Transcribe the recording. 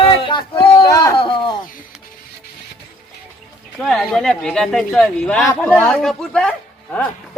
તો આજે લે ભેગા થઈને તો વિવાહ. કપૂરભાઈ. હા.